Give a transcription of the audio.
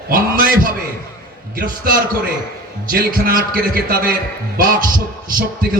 অন্যায়ভাবে গ্রেফতার করে জেলখানা আটকে রেখে তাদের বাক শক্তিকে।